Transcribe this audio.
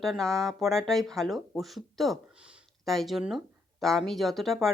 না পড়াটাই ভালো, ওষুধ তো, তাই জন্য। তা আমি যতটা পারব।